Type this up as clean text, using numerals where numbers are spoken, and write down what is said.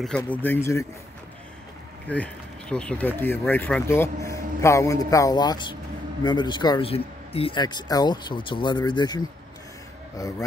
A couple of things in it. Okay, it's also got the right front door, power window, power locks. Remember, this car is an EXL, so it's a leather edition. Right.